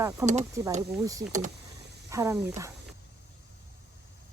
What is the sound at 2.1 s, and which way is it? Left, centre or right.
Speech, centre.